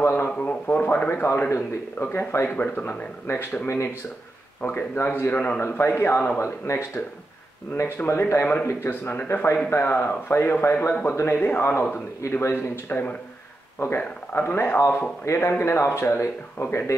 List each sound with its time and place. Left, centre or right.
0.0 s a sound: left
0.4 s speech: left
1.1 s speech: left
2.5 s speech: left
3.6 s speech: left
4.6 s speech: left
5.7 s speech: left
15.3 s speech: left